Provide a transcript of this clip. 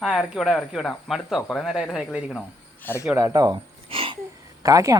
ആ, ഇറക്കി വിടാം, ഇറക്കി വിടാം. മടുത്തോ? കുറേ നേരമായിട്ട് സൈക്കിളിൽ ഇരിക്കണോ? ഇറക്കി വിടാം കേട്ടോ. കാക്കയാണ്.